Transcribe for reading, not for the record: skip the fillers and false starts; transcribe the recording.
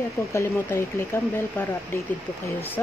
At huwag kalimutan i-click ang bell para updated po kayo sa